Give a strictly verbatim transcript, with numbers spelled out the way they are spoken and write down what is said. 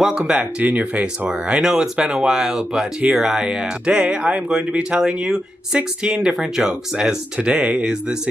Welcome back to In Your Face Horror. I know it's been a while, but here I am. Today I am going to be telling you sixteen different jokes, as today is the